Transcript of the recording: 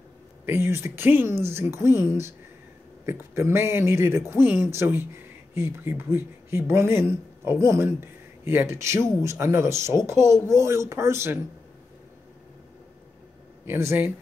They used the kings and queens. The man needed a queen, so he brung in a woman. He had to choose another so-called royal person. You understand?